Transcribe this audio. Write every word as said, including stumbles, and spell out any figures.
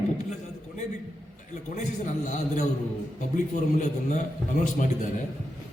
ಇಲ್ಲ ಸರ್, ಅದು ಕೊನೆ ಬಿಗ್ ಇಲ್ಲ, ಕೊನೆ ಸೀಸನ್ ಅಲ್ಲ. ಅಂದರೆ ಅವರು ಪಬ್ಲಿಕ್ ಫೋರಮಲ್ಲಿ ಅದನ್ನು ಅನೌನ್ಸ್ ಮಾಡಿದ್ದಾರೆ.